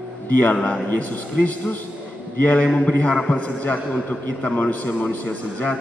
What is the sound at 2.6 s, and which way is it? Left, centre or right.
Speech, left.